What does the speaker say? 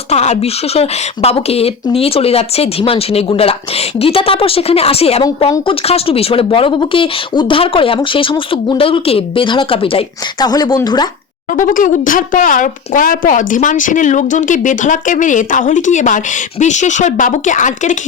আর বিশ্বেশ্বর বাবুকে নিয়ে চলে যাচ্ছে ধীমান সেনের গুন্ডারা। গীতা তারপর সেখানে আসে এবং পঙ্কজ খাসনবিশ মানে বড়বাবুকে উদ্ধার করে এবং সেই সমস্ত গুন্ডাগুলোকে বেধড়কা পেটায়। তাহলে বন্ধুরা, বড়বাবুকে উদ্ধার করার পর ধীমান সেনের লোকজনকে বেধড়াকে মেরে তাহলে কি এবার বিশ্বেশ্বর বাবুকে আটকে রেখে